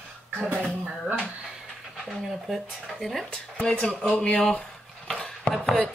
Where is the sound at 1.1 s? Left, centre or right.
Right.